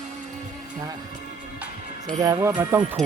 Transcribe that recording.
นะ แสดงว่ามันต้องถูก